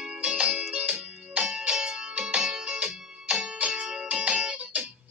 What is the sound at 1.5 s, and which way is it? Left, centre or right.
Music, centre.